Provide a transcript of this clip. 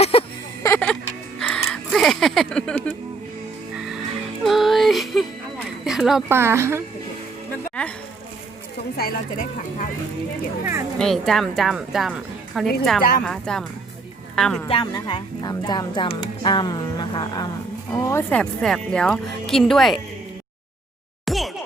แฟนเฮ้ย เดี๋ยวรอปลา สงสัยเราจะได้ขังข้าวอีกเดี๋ยว นี่จำจำจำเขาเรียกจำนะคะจำอ่ำ จ้ำนะคะ จำจำจำอ่ำนะคะอ่ำโอ้ยแสบแสบเดี๋ยวกินด้วย